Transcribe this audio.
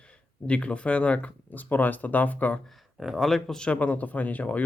Diklofenak, spora jest ta dawka, ale jak potrzeba, no to fajnie działa.